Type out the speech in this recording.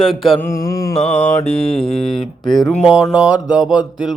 கண்ணாடி பெருமானார் தபத்தில்.